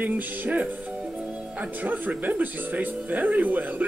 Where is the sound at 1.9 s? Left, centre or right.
Right.